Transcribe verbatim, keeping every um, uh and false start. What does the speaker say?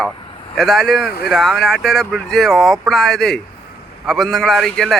ഏതായാലും Ramanattukara bridge open ആയതേ അപ്പം നിങ്ങൾ അറിയിക്കല്ലേ.